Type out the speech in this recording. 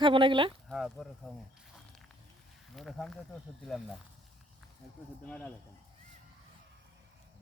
খাবো না এগুলা? হ্যাঁ, গরু খাবো, গরু খাম তো ওষুধ দিলাম না, ওষুধ মারা।